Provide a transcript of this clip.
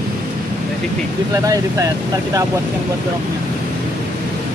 360. Di flat aja, di flat. Ntar kita buat yang buat beloknya.